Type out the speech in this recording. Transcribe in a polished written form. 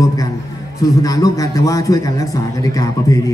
ร่วมกันสนุกสนานร่วมกันแต่ว่าช่วยกันรักษากติกาประเพณี